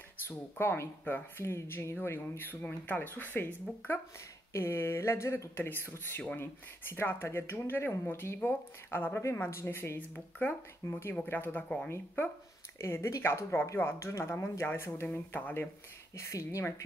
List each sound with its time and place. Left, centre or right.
0.6 s speech: left
12.8 s speech: left
16.2 s speech: left